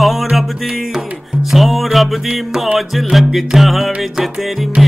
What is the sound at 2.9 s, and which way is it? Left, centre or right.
Speech, centre.